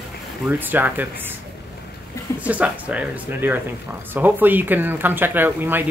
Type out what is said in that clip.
Roots jackets. It's just us, right? We're just gonna do our thing tomorrow. So hopefully you can come check it out. We might do